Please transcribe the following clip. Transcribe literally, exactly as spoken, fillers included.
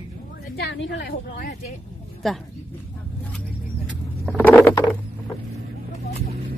แล้วจานนี้เท่าไหร่หกร้อยอ่ะเจ๊ จ้ะ